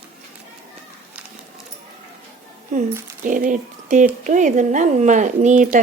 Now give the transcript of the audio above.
ಈ ರೀತಿ ಇಟ್ಟು ಇದನ್ನು ನೀಟಾಗಿ.